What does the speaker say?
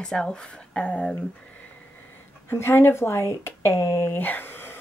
Myself. I'm kind of like a